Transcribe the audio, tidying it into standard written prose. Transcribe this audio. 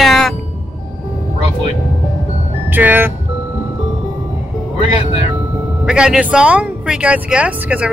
Yeah. Roughly. True. We're getting there. We got a new song for you guys to guess, because I